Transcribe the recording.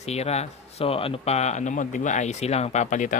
Sira. So ano pa, ano mo, 'di ba, IC lang papalitan.